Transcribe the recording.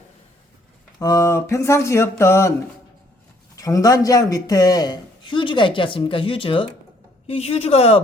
평상시에 없던 종단재앙 밑에 휴즈가 있지 않습니까? 휴즈. 이 휴즈가